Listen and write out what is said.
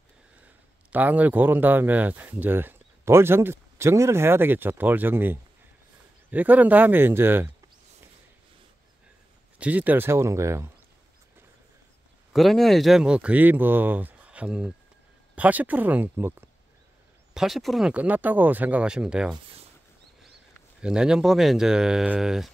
땅을 고른 다음에 이제 돌 정리를 해야 되겠죠. 돌 정리. 예, 그런 다음에 이제 지지대를 세우는 거예요. 그러면 이제 뭐 거의 뭐 한 80%는 끝났다고 생각하시면 돼요. 내년 봄에 이제.